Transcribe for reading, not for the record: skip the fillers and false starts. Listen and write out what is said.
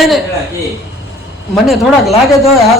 મને થોડાક લાગે તો.